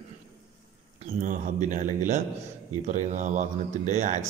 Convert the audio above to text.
ഹബിനെ അല്ലെങ്കിൽ ഈ പറയുന്ന വാഹനത്തിന്റെ.